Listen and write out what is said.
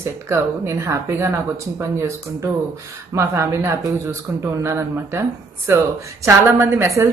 Set కావు. నేను హ్యాపీగా నాకు వచ్చిన పని చేసుకుంటూ మా ఫ్యామిలీని హ్యాపీగా చూసుకుంటూ ఉన్నాను అనమాట. సో చాలా మంది మెసేజ్.